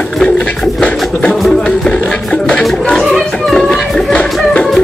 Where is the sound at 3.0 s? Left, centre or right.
Centre.